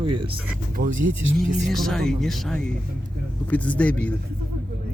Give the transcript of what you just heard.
Jest. Bo jedziesz, Nie, nie, nie szaj, nie szaj. Chłopiec jest debil.